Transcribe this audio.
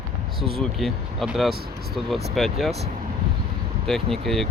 Suzuki Address 125S. Техніка.